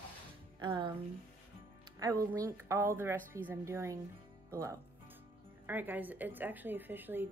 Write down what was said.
I will link all the recipes I'm doing below. All right, guys, it's actually officially